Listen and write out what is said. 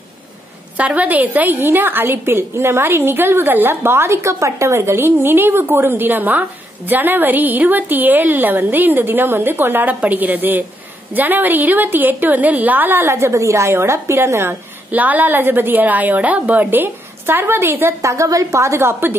சர்வதேச இன அழிப்பில் இந்த மாதிரி நிகழ்வுகள்ல பாதிக்கப்பட்டவர்களின் நினைவு கூறும் தினமா ஜனவரி 27 வந்து இந்த தினம் வந்து கொண்டாடப்படுகிறது. ஜனவரி 28 வந்து லாலா லஜபதி ராயோட பிறந்த நாள், லாலா லஜபதி ராயோட பர்த்டே. சர்வதேச தகவல் பாதுகாப்பு.